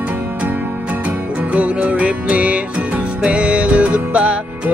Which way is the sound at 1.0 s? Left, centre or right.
Right.